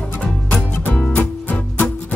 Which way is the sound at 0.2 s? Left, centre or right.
Left.